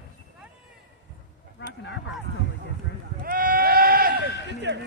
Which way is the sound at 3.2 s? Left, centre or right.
Right.